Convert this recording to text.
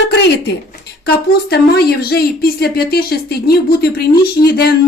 Накрити. Капуста має вже й після 5-6 днів бути в приміщенні, де